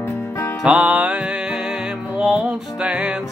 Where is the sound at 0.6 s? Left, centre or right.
Centre.